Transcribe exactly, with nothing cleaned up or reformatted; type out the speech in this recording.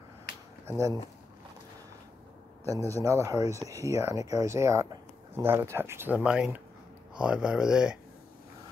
And then, then there's another hose here, and it goes out, and that attached to the main hive over there.